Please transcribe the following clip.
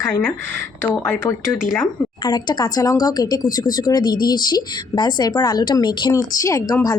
খাই না, তো অল্প একটু দিলাম। আর একটা কাঁচা লঙ্কাও কেটে কুচি কুচি করে দিয়ে দিয়েছি। ব্যাস, এরপর আলুটা মেখে নিচ্ছি একদম ভালো।